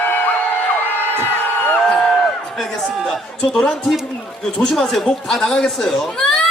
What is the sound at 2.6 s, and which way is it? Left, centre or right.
Speech, centre.